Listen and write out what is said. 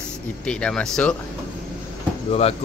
Itik dah masuk. Dua bakul.